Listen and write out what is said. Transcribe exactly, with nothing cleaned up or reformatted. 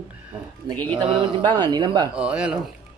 Oh, nakikita mo naman timbangan, ilan ba? Oh, ayan oh.